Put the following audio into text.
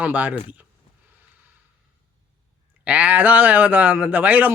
பாரதி. ஏதோ இந்த வைரம்.